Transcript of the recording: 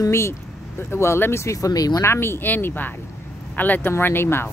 Meet, well, let me speak for me. When I meet anybody, I let them run their mouth.